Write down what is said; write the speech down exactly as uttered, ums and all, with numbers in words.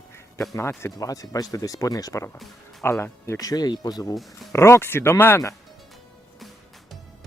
п'ятнадцять-двадцять, бачите, десь понишпорила. Але якщо я її позову: "Роксі, до мене!"